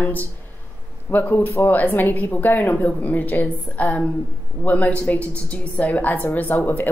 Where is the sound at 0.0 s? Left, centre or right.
Left.